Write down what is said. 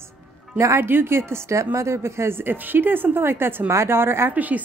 Now, I do get the stepmother, because if she did something like that to my daughter after she